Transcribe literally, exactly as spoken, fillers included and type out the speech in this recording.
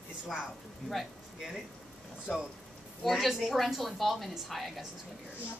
It's loud. Right. Get it? So. Or just magnet- parental involvement is high, I guess is what you're.